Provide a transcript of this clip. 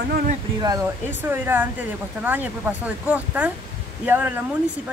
No, no es privado. Eso era antes de Costamagna, después pasó de Costa y ahora la municipalidad.